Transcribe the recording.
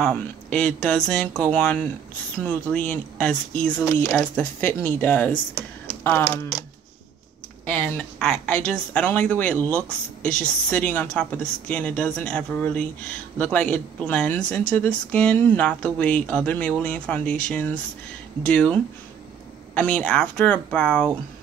It doesn't go on smoothly and as easily as the Fit Me does. And I don't like the way it looks. It's just sitting on top of the skin. It doesn't ever really look like it blends into the skin, not the way other Maybelline foundations do. I mean, after about